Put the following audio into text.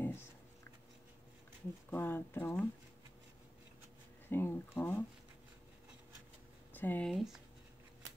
3 y 4, 5, 6.